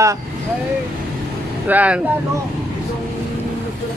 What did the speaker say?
Saan? Ano?